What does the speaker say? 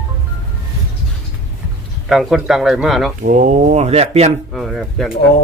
ต่างคนต่างไรมาเนาะ โอ้แลกเปลี่ยน เออแลกเปลี่ยนกัน โอ้